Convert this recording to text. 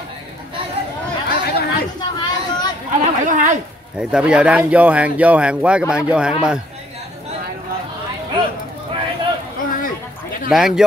Hiện tại bây giờ đang vô hàng quá các bạn, vô hàng các bạn. Đang vô.